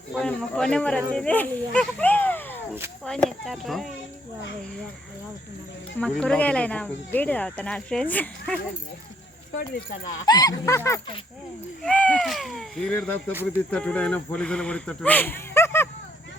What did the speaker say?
Phone number వచ్చింది, phone చేస్తారు. మా కూరగాయలైనా బీడు తాగుతున్నారు ఫ్రెండ్స్. సిగరెట్ తాగుతప్పుడు తిత్తట్టుడు అయినా పోలీసులు పడి తట్టుడు.